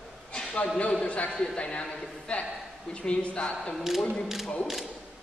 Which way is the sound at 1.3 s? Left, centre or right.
Centre.